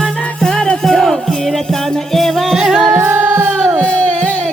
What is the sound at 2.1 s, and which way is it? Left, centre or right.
Music, centre.